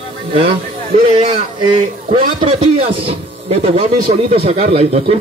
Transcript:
¿Ah? Mire, ya, 4 días me tocó a mí solito sacarla y no es culpa.